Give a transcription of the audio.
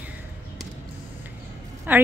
Are